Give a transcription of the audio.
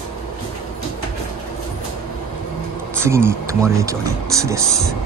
次に止まる駅はね、津です。